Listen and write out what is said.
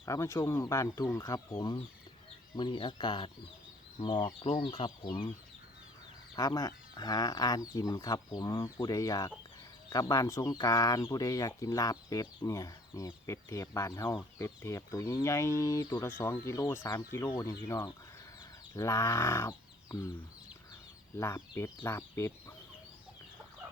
พามาชมบ้านทุ่งครับผม มื้อนี้อากาศ หมอกลงครับผม พามาหาอ่านกินครับผมผู้ใดอยาก กลับบ้านสงกรานต์ผู้ใดอยากกินลาบเป็ดเนี่ยนี่เป็ดเทพบ้านเฮาเป็ดเทพตัวใหญ่ๆตัวละ2 กิโล3 กิโลนี่พี่น้อง ลาบ ลาบเป็ดลาบเป็ด